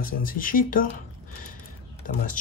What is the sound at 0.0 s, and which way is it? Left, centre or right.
Speech, left.